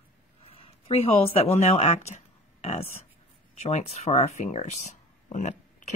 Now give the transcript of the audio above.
Three holes that will now act as joints for our fingers when the